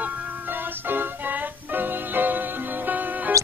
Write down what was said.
Just look at me.